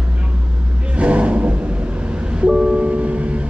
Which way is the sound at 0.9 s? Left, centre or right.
Right.